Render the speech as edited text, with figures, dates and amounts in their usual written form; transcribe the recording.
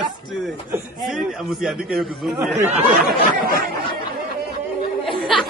Senior, msiandike hiyo kizungu.